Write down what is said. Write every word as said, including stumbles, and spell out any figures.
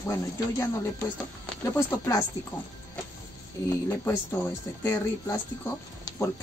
Bueno, yo ya no le he puesto, le he puesto plástico y le he puesto este terry plástico porque